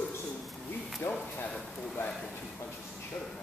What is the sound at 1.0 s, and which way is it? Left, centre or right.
Speech, left.